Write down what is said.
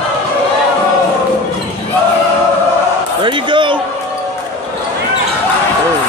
There you go. Oh.